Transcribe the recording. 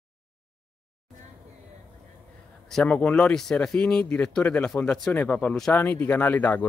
Siamo con Loris Serafini, direttore della Fondazione Papa Luciani di Canale d'Agordo.